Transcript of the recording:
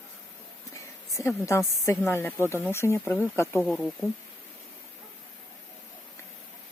Це в нас сигнальне плодоношення, прививка того року.